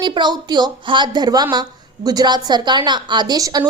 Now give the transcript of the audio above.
પ્રવૃત્તિઓ હાથ ધરવામાં ગુજરાત સરકારના આદેશ.